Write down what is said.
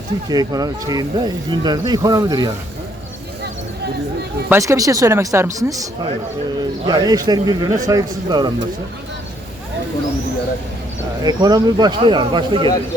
Türkiye ekonomi şeyinde gündemde ekonomidir yani. Başka bir şey söylemek ister misiniz? Hayır. Yani eşlerin birbirine saygısız davranması. Yani ekonomi başta yani başta geliyor.